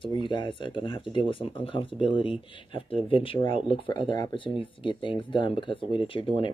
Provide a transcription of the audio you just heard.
So where you guys are going to have to deal with some uncomfortability, have to venture out, look for other opportunities to get things done, because the way that you're doing it